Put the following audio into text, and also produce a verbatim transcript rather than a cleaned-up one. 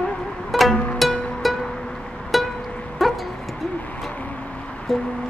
(no speech)